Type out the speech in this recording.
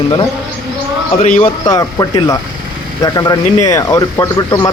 ಆದರೆ ಇವತ್ತು ಕೊಟ್ಟಿಲ್ಲ. ಯಾಕಂದ್ರೆ ನಿನ್ನೆ ಅವ್ರಿಗೆ ಕೊಟ್ಬಿಟ್ಟು.